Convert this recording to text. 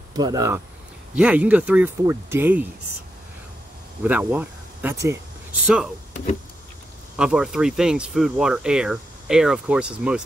But yeah, you can go 3 or 4 days without water. That's it. So, of our three things, food, water, air, air, of course, is most